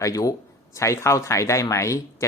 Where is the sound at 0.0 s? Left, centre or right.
Left.